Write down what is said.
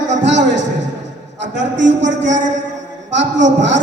કથા આવે છે. આ ધરતી ઉપર જ્યારે પાપનો ભાર.